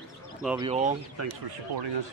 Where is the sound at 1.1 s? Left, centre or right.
Right.